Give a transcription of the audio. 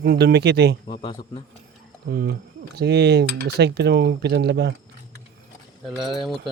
Dumikit eh. Pumapasok na. Sige, basta higpitan mo, higpitan laba. Alalay mo.